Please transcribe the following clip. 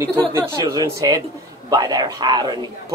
He took the children's head by their hair and he